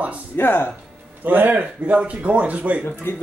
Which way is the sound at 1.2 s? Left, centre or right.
Right.